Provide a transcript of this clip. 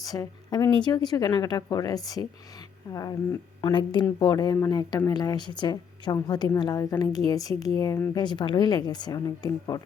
আমি নিজেও কিছু কেনাকাটা করেছি। আর অনেক দিন পরে মানে একটা মেলা এসেছে, সংহতি মেলা, ওইখানে গিয়েছি, গিয়ে বেশ ভালোই লেগেছে অনেক দিন পর।